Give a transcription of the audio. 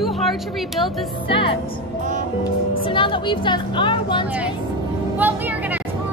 Hard to rebuild the set. So now that we've done our one take, well, we are gonna.